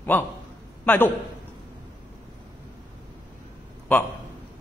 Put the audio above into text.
哇，脉动！哇。